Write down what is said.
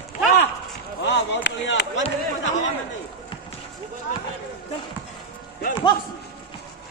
वाह बहुत बढ़िया। पंच हवा में नहीं।